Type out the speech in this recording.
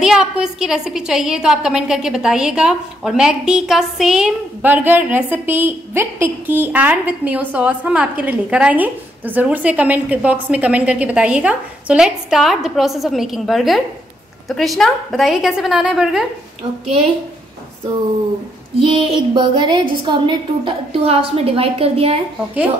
यदि आपको इसकी रेसिपी चाहिए तो आप कमेंट करके बताइएगा और मैकडी का same burger recipe with tikki and with mayo sauce हम आपके लिए लेकर आएंगे, तो ज़रूर से कमेंट बॉक्स में कमेंट करके बताइएगा। So let's start the process of making burger. तो कृष्णा बताइए कैसे बनाना है बर्गर। ओके, तो ये एक बर्गर है जिसको हमने टू हाफ्स में डिवाइड कर दिया है। ओके। तो